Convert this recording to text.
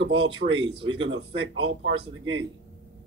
Of all trades, so he's going to affect all parts of the game.